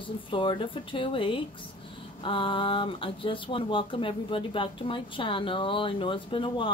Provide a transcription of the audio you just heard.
In Florida for 2 weeks. I just want to welcome everybody back to my channel. I know it's been a while.